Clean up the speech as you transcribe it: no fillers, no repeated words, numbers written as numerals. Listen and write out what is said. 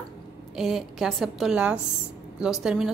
Que acepto los términos.